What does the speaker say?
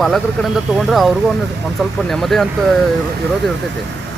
ಪಾಲಕರ ಕಡೆಯಿಂದ ತೊಗೊಂಡ್ರೆ ಅವ್ರಿಗೂ ಒಂದು ಸ್ವಲ್ಪ ನೆಮ್ಮದಿ ಅಂತ ಇರೋದು ಇರ್ತೈತಿ.